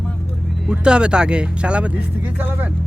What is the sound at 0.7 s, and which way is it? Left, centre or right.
Speech, centre.